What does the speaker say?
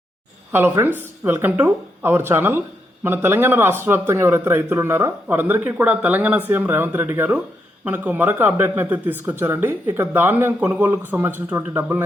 Hello friends, welcome to our channel. మన తెలంగాణ రాష్ట్ర వ్యాప్తంగా ఎవరైతే రైతులు ఉన్నారో వారందరికీ కూడా తెలంగాణ సీఎం రేవంత్ రెడ్డి గారు మనకు మరొక అప్డేట్ని అయితే తీసుకొచ్చారండి. ఇక ధాన్యం కొనుగోలుకు సంబంధించినటువంటి డబ్బులను.